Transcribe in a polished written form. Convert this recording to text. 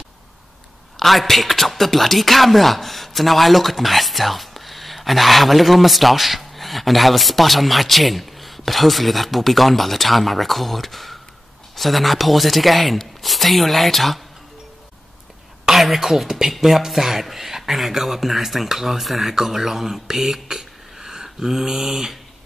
I picked up the bloody camera. So now I look at myself, and I have a little moustache, and I have a spot on my chin, but hopefully that will be gone by the time I record. So then I pause it again. See you later. I record the pick me up side, and I go up nice and close, and I go along, pick me.